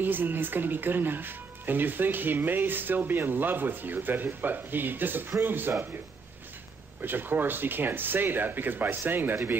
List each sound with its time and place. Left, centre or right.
0.0 s speech: right
7.0 s speech: right